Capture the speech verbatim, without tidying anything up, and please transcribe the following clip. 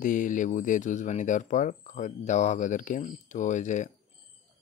দিয়ে লেবু দিয়ে জুস বানিয়ে দেওয়ার পর দেওয়া হবে ওদেরকে। তো এই যে।